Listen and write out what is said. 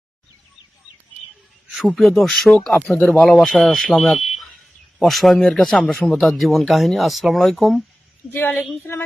সুপ্রিয় দর্শক, আপনাদের ভালোবাসায় আসলাম এক অসহায় মেয়ের কাছে। আমরা শুনবো তার জীবন কাহিনী। আসসালামু আলাইকুম। জি, ওয়ালাইকুম সালাম।